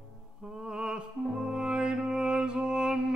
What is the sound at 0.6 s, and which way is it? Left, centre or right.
Music, centre.